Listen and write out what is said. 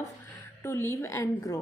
To live and grow.